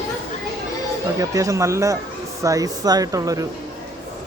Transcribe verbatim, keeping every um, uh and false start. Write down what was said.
Okay, അത്യാവശ്യം നല്ല സൈസായിട്ടുള്ളൊരു.